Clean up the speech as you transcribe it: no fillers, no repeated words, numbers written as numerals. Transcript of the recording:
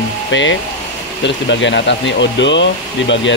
P, terus di bagian atas nih Odo, di bagian